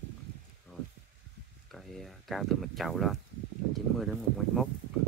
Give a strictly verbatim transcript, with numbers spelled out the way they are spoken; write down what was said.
Rồi cây cao từ mặt chậu lên chín mươi đến một mét mốt.